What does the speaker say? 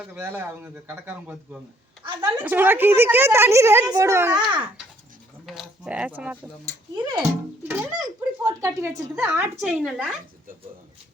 வேலை அவங்க கடைக்காரங்க பார்த்துக்குவாங்க. அதெல்லாம் உனக்கு இதுக்கே தனி ரேட் போடுவாங்க. பேச மாட்டேன். இரு, இது என்ன இப்படி போட்டு கட்டி வச்சிருக்குது? ஆட்டு செயின் எல்லாம்.